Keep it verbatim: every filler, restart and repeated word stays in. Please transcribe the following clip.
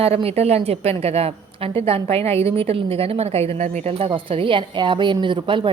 మీటర్లు అని చెప్పాను కదా, అంటే దానిపైన ఐదు మీటర్లు ఉంది కానీ మనకు ఐదున్నర మీటర్ల దాకా వస్తుంది. యాభై ఎనిమిది రూపాయలు.